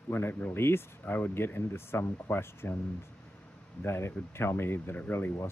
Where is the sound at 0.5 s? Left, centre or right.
Left.